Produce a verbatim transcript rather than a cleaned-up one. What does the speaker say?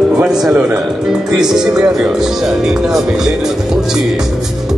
Barcelona, diecisiete años, Janina Belén Pucci.